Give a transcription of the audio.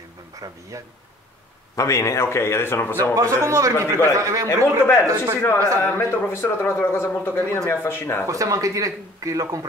Meraviglia. Va bene, ok, adesso non possiamo No, posso commuovermi per questo, è molto bello, sì, no, ammetto, professore, ho trovato una cosa molto carina, mi ha affascinato. Possiamo anche dire che l'ho comprato.